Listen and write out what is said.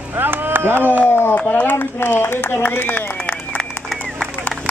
¡Bravo! Para el árbitro, Enrique Rodríguez.